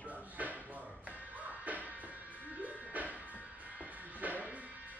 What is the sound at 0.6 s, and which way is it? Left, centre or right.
Music, right.